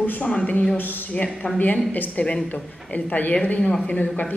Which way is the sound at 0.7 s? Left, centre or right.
Left.